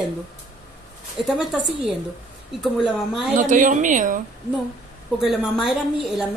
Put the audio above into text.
Esta me está siguiendo. Y como la mamá era ¿No te dio miedo? No, porque la mamá era mi,